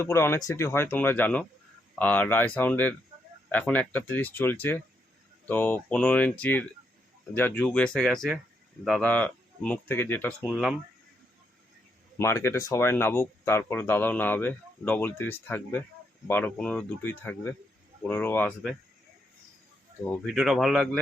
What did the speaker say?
উপরে অনেক সেটই হয়, তোমরা জানো। আর রায় সাউন্ডের এখন 1:30 চলছে। তো 15 ইঞ্চির যা যুগ এসে গেছে, দাদা মুখ থেকে যেটা শুনলাম, মার্কেটে সবাই নামুক, তারপরে দাদাও নামাবে। ডবল 30 থাকবে, 12-15 দুটোই থাকবে, 15ও আসবে। তো ভিডিওটা ভালো লাগলে।